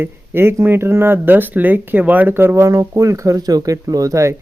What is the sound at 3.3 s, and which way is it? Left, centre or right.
Speech, right.